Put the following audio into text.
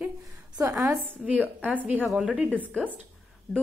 Okay. So as we have already discussed,